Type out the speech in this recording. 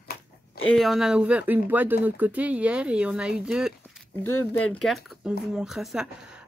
Et on a ouvert une boîte de notre côté hier et on a eu deux belles cartes. On vous montrera ça.